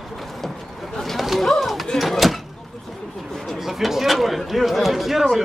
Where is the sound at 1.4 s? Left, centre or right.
Centre.